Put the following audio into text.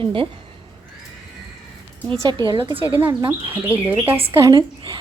ഉണ്ട്. ഈ ചട്ടികളിലൊക്കെ ചെടി നടണം, അത് വലിയൊരു ടാസ്ക്കാണ്.